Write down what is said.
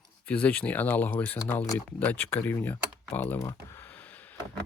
Фізичний аналоговий сигнал від датчика рівня палива.